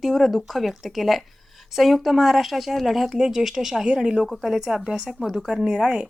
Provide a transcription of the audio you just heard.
तीव्र दुःख व्यक्त केलंय. संयुक्त महाराष्ट्राच्या लढ्यातले ज्येष्ठ शाहीर आणि लोककलेचे अभ्यासक मधुकर निराळे.